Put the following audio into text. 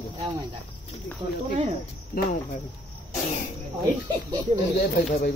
ना भाई। भाई भाई।